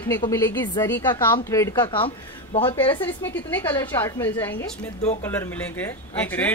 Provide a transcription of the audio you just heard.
देखने को मिलेगी, जरी का काम, थ्रेड का काम, बहुत प्यारा। सर इसमें कितने कलर चार्ट मिल जाएंगे? इसमें दो कलर मिलेंगे, एक रेड।